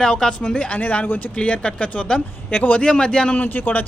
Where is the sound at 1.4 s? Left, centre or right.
Left.